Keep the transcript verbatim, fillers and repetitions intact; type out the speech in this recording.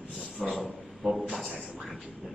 ก็พบเบาะแสสำคัญ